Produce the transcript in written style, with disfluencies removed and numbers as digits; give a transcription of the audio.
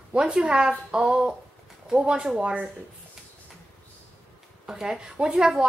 Once you have a whole bunch of water, okay, once you have water.